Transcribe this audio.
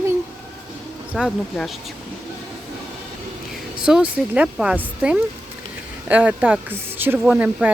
За одну пляшечку. Соуси для пасти. Так, з червоним.